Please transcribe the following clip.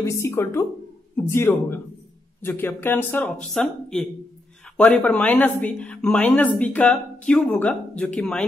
ABC equal to 0 होगा, जो कि आपका answer option A. और यहाँ पर माइनस बी का क्यूब होगा, जो कि